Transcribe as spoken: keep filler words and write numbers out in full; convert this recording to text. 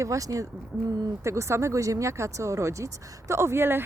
Właśnie mm, tego samego ziemniaka co rodzic, to o wiele